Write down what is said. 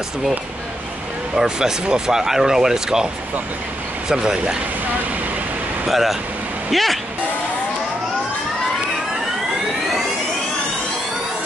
Festival or Festival of Flower. I don't know what it's called. Something like that. But yeah.